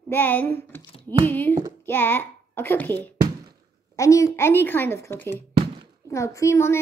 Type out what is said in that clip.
Then you get a cookie. Any kind of cookie. You can have cream on.